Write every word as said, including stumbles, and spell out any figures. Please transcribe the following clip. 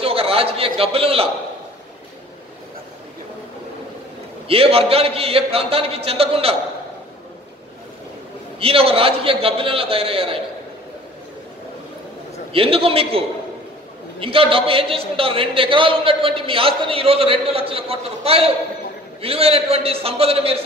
ఒక రాజకీయ గబ్బిలంలా ఏ వర్గానికి ఏ ప్రాంతానికి చెందకుండా ఈయన ఒక రాజకీయ గబ్బిలంలా తయారయ్యారు. ఆయన ఎందుకు మీకు ఇంకా డబ్బు ఏం చేసుకుంటారు? రెండు ఎకరాలు ఉన్నటువంటి మీ ఆస్తిని ఈరోజు రెండు లక్షల కోట్ల రూపాయలు విలువైనటువంటి సంపదను మీరు.